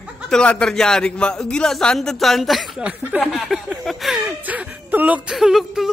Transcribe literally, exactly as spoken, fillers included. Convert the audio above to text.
Telah terjadi, Mbak. Gila, santet, santet, santet. Teluk, teluk, teluk.